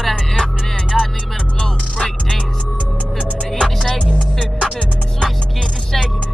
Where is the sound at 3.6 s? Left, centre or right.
Centre.